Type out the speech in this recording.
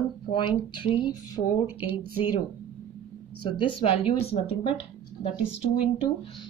1.3480. So this value is nothing but that is 2 into